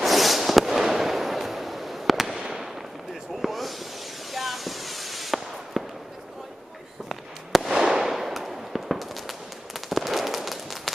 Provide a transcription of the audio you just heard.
Das hoch? Ja. Das.